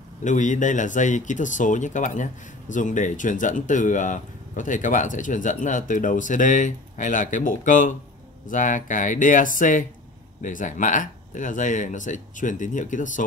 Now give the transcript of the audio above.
Lưu ý đây là dây kỹ thuật số nhé các bạn nhé, dùng để truyền dẫn từ có thể các bạn sẽ truyền dẫn từ đầu CD hay là cái bộ cơ ra cái DAC để giải mã, tức là dây này nó sẽ truyền tín hiệu kỹ thuật số.